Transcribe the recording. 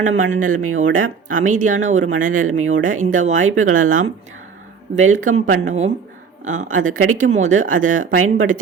மனநிலைமையோட, அமைதியான ஒரு மனநிலைமையோட இந்த வாய்ப்புகளெல்லாம் welcome பண்ணவும், அது கிடைக்கும் போது அதை பயன்படுத்தி.